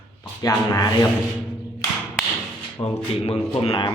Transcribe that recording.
บักอย่างหนาเลยครับ ลองติ่งเบิ่งความหนา